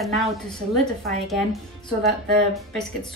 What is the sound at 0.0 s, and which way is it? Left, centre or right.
A woman's voice, centre.